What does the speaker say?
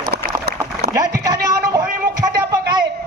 या ठिकाणी अनुभवी मुख्याध्यापक आहेत.